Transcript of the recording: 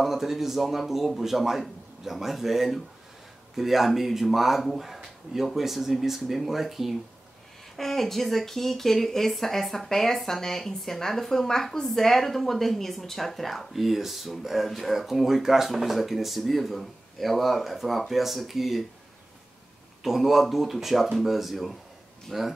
Na televisão, na Globo, já mais velho, aquele ar meio de mago, e eu conheci o Ziembinski bem molequinho. É, diz aqui que essa peça, né, encenada foi o marco zero do modernismo teatral. Isso, como o Rui Castro diz aqui nesse livro, ela foi uma peça que tornou adulto o teatro no Brasil, né?